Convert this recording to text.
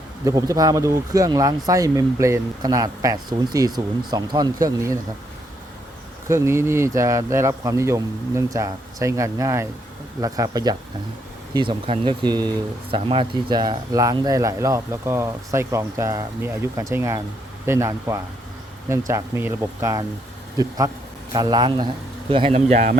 เดี๋ยวผมจะพามาดูเครื่องล้างไส้ membrane ขนาด 8040 2 ท่อนเครื่องนี้นะครับ เครื่องนี้นี่จะได้รับความนิยมเนื่องจากใช้งานง่ายราคาประหยัดนะฮะที่สำคัญก็คือสามารถที่จะล้างได้หลายรอบ แล้วก็ไส้กรองจะมีอายุการใช้งานได้นานกว่า เนื่องจากมีระบบการหยุดพักการล้างนะฮะเพื่อให้น้ำยา